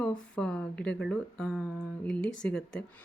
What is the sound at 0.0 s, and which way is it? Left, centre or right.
Speech, centre.